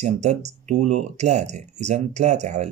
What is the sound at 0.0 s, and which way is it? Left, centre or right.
Speech, right.